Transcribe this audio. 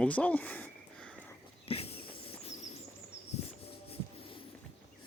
Вокзал.